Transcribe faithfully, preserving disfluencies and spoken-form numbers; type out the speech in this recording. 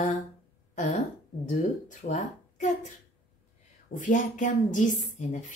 واحد، واحد، اتنين، تلاتة، أربعة. وفيها كام dix؟ هنا.